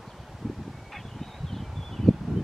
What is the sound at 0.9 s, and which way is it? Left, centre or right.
Fowl, centre.